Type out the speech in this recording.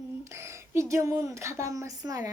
Videomun kapanmasına.